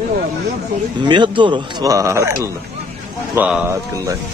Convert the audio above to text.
100 duru. Tbarek Allah. Tbarek Allah.